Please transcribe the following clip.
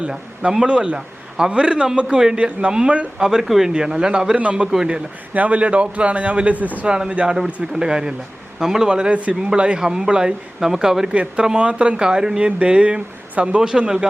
നമ്മളുമല്ല. അവർ നമുക്ക് വേണ്ടി, നമ്മൾ അവർക്ക് വേണ്ടിയാണ്, അല്ലാണ്ട് അവർ നമുക്ക് വേണ്ടിയല്ല. ഞാൻ വലിയ ഡോക്ടറാണ്, ഞാൻ വലിയ സിസ്റ്ററാണെന്ന് ജാട പിടിച്ച് നിൽക്കേണ്ട കാര്യമല്ല. നമ്മൾ വളരെ സിമ്പിളായി ഹമ്പിളായി നമുക്ക് അവർക്ക് എത്രമാത്രം കാരുണ്യവും ദയയും സന്തോഷവും നൽകാൻ.